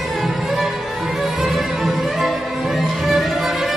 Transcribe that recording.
(no speech)